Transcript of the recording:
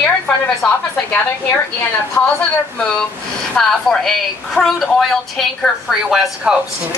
Here in front of his office and gather here in a positive move for a crude oil tanker-free West Coast.